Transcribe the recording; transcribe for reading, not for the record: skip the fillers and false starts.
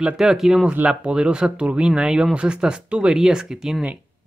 Plateada. Aquí vemos la poderosa turbina y vemos estas tuberías que tiene.